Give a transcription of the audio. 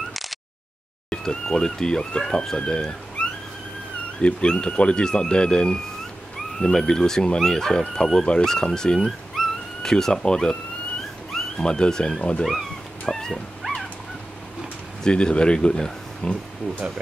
If the quality of the pups are there. If the quality is not there, then they might be losing money as well. Parvovirus comes in, kills up all the mothers and all the pups. Yeah. See, this is very good. Yeah.